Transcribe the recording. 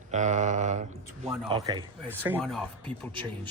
It's one off. Okay. It's one off. People change.